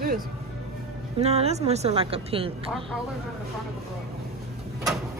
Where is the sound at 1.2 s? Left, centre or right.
Right.